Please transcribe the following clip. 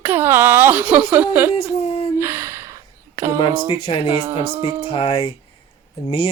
Cow. This one. Your mom speak Chinese, I'm speak Thai, and me.